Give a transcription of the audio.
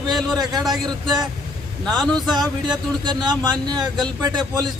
ಸಭೆಯಲ್ಲೂ record ಆಗಿರುತ್ತೆ. ನಾನು ಸಹ ವಿಡಿಯೋ ತುಣುಕನ್ನು ಮಾನ್ಯ ಗಲ್ಪೇಟೆ ಪೊಲೀಸ್.